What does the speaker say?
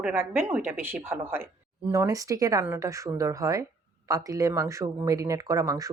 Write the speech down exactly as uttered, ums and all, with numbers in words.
করে রাখবেন, ওইটা বেশি ভালো হয়। ননস্টিকে রান্নাটা সুন্দর হয়। পাতিলে মাংস মেরিনেট করা মাংস।